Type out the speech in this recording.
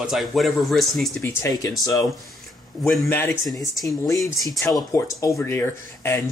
It's like whatever risk needs to be taken. So when Maddox and his team leaves, he teleports over there and